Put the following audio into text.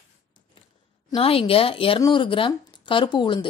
நான் இங்கே 200 கிராம் கருப்பு உளுந்து.